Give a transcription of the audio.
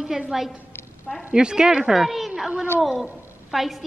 Because like, You're scared of her. Getting a little feisty.